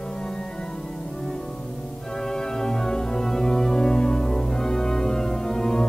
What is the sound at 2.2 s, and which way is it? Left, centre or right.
Music, centre.